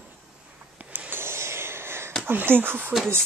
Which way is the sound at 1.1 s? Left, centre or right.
Right.